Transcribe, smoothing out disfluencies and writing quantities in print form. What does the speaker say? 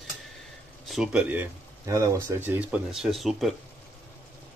Super je. Nadamo se da će ispadne sve super.